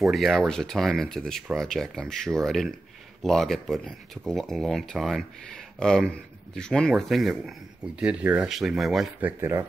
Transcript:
40 hours of time into this project, I'm sure. I didn't log it, but it took a long time. There's one more thing that we did here. Actually, my wife picked it up.